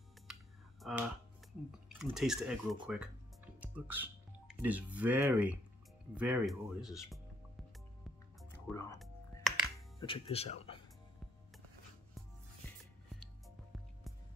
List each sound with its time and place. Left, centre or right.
0.3 s a sound: centre
2.1 s speech: centre
8.4 s music: centre
9.9 s speech: centre